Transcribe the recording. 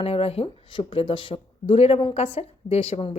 রাহিম। সুপ্রিয় দর্শক, দূরের এবং কাছের, দেশ এবং